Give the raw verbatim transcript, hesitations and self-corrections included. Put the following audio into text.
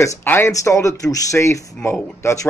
I installed it through safe mode. That's right.